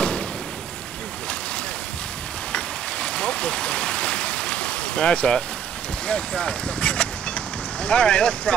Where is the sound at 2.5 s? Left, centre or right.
Left.